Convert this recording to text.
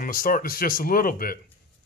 I'm gonna start this just a little bit.